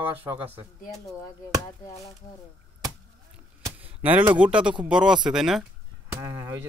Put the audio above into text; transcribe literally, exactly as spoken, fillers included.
খাওয়ার শখ আছে। নারিয়েলের গুড়টা তো খুব বড় আছে, তাই না? হ্যাঁ হ্যাঁ, ওই যে।